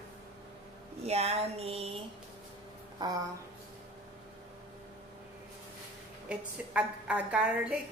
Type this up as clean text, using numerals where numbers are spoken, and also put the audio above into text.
Yummy. It's a garlic.